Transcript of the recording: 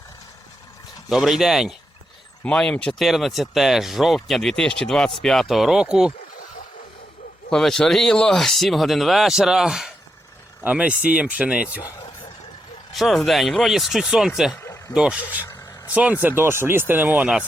Добрий день. Маємо 14 жовтня 2025 року. Повечоріло, 7 годин вечора, а ми сіємо пшеницю. Що ж день? Вроді чуть сонце, дощ. Сонце, дощ, лізти не можна.